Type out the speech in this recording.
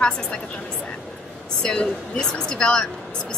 Process like a thermoset. So this was developed